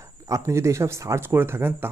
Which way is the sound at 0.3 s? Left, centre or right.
Right.